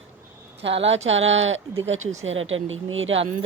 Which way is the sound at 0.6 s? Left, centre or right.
Right.